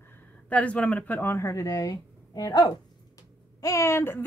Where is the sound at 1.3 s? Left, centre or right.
Left.